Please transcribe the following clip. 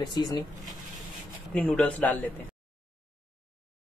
Seasoning, अपनी noodles डाल लेते हैं।